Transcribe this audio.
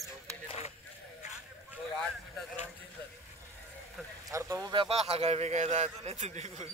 8 मिनिटात wrong change झाले. अरे तो उभ्या पा हागाय बिगाय जायचं नाही तर निघून.